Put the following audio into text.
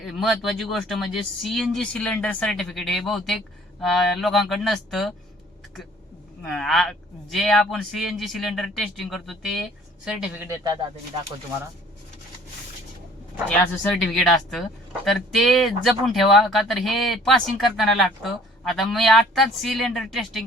महत्वाची गोष्ट म्हणजे CNG cylinder certificate हे बहुतेक लोकांकडे नसतं. जे आपण CNG cylinder testing करतो ते सर्टिफिकेट देतात. आता मी दाखवतो तुम्हाला, हे असं सर्टिफिकेट असतं, तर ते जपून ठेवा, का तर हे पासिंग करताना लागतं. आता मी आत्ताच सिलेंडर टेस्टिंग.